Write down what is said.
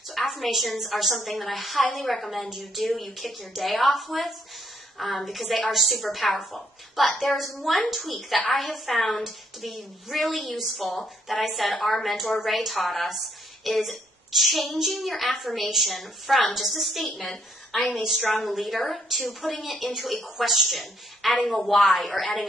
So affirmations are something that I highly recommend you do, you kick your day off with, because they are super powerful. But there's one tweak that I have found to be really useful that I said our mentor Ray taught us, is changing your affirmation from just a statement, I am a strong leader, to putting it into a question, adding a why or adding